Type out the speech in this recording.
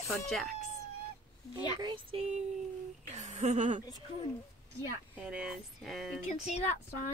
Called Jack's. Jack. Gracie. It's called Jack. It is. And you can see that sign.